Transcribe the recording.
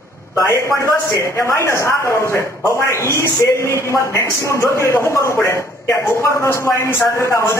તો આ 1.10 છે એ માઇનસ આ કરવાનું છે. હવે મારે ઈ સેલની કિંમત મેક્સિમમ જોતી હોય તો શું કરવું પડે કે કોપર પ્લસ 2 આયનની સાંદ્રતા.